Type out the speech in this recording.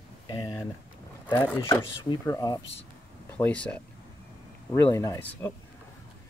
And that is your Sweeper Ops playset. Really nice. Oh.